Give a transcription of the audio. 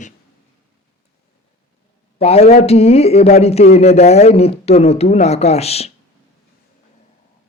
পায়রাটি এ বাড়িতে এনে দেয় নিত্য নতুন আকাশ।